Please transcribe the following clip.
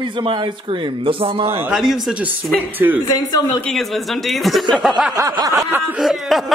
In my ice cream. That's not mine. How do you have such a sweet tooth? Zane's still milking his wisdom teeth.